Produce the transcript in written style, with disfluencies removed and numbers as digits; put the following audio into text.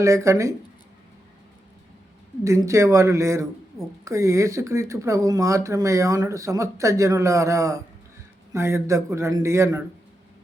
కానీ దించేవాళ్ళు లేరు. ఒక్క యేసుక్రీస్తు ప్రభు మాత్రమే ఏమన్నాడు? సమస్త జనులారా నా యొద్దకు రండి అన్నాడు.